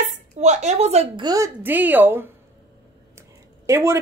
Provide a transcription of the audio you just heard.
Well, it was a good deal. It would have